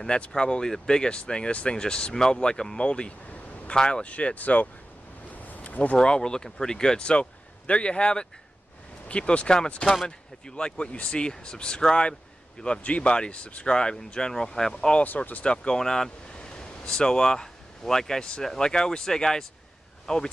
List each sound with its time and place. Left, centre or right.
0.1 s speech: left
2.8 s a sound: left
3.7 s speech: centre
4.0 s speech: left
5.3 s a sound: left
5.9 s speech: left
15.8 s speech: centre